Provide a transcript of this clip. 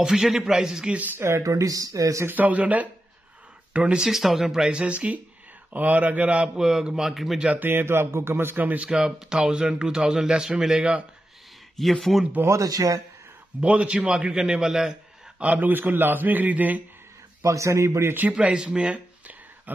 Officially price इसकी 26,000 है, 26,000 price है इसकी। और अगर आप मार्केट में जाते हैं तो आपको कम से कम इसका 1000-2000 लेस में मिलेगा। ये फ़ोन बहुत अच्छा है, बहुत अच्छी मार्केट करने वाला है। आप लोग इसको लाजमी खरीदें, पाकिस्तानी बड़ी अच्छी प्राइस में है।